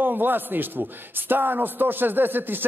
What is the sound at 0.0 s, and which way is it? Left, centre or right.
A man's voice, right.